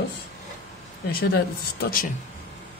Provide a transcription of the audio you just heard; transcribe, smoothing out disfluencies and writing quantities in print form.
Ensure that it is touching.